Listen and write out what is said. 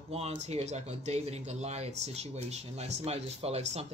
Wands here is like a David and Goliath situation. Like somebody just felt like something.